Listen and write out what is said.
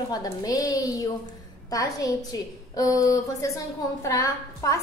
Roda meio, tá, gente? Vocês vão encontrar.